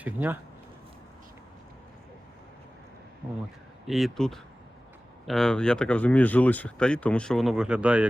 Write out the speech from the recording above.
Фігня. От. І тут, я так розумію, жили шахтарі, тому що воно виглядає.